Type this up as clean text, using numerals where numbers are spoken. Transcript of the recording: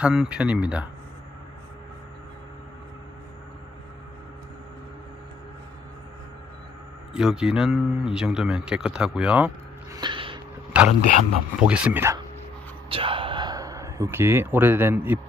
한 편입니다. 여기는 이 정도면 깨끗하고요. 다른 데 한번 보겠습니다. 자, 여기 오래된 잎.